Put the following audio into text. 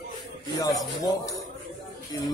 He has worked a